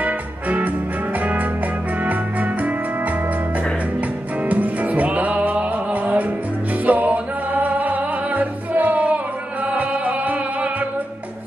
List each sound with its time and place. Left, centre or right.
0.0 s music: right
4.5 s music: right